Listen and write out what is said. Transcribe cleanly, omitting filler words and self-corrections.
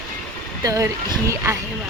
तर ही आहे.